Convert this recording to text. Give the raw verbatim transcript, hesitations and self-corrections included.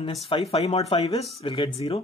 is five. five mod five is, we'll get zero.